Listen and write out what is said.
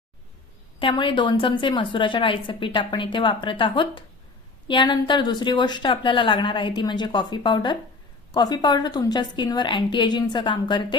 त्यामुळे 2 चमचे मसुराच्या डाळीचं पीठ आपण इथे वापरत आहोत. यानंतर दुसरी गोष्ट आपल्याला लागणार आहे ती म्हणजे coffee powder. Coffee powder तुमच्या स्किनवर अँटी एजिंगचं काम करते.